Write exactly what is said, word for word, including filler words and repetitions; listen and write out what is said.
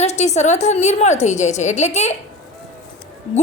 દ્રષ્ટિ સર્વથા નિર્મળ થઈ જાય છે, એટલે કે.